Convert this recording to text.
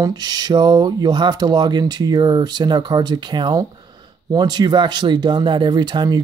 Show, you'll have to log into your SendOutCards account. Once you've actually done that, every time you